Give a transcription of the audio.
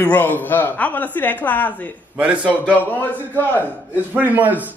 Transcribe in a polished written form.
Roll, huh? I want to see that closet. But it's so dope. I want to see the closet. It's pretty much.